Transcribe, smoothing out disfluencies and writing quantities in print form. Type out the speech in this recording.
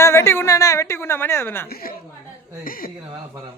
வெட்டி குண்ணா, வெட்டி குண்ணா, மணி அதுண்ணா. சீக்கிரம் வேலை பாரு.